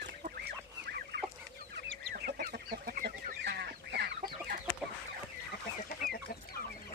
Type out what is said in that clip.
(no speech)